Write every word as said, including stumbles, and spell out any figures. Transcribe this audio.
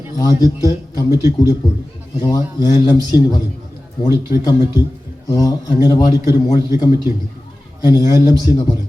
ആദ്യത്തെ കമ്മിറ്റി കൂടിയപ്പോൾ, അഥവാ A L M C എന്ന് പറയും, മോണിറ്ററി കമ്മിറ്റി, അഥവാ അംഗനവാടിക്കൊരു മോണിറ്ററി കമ്മിറ്റി ഉണ്ട്, അതിന് A L M C എന്ന് പറയും.